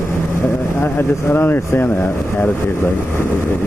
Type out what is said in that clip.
I don't understand that attitude. Like,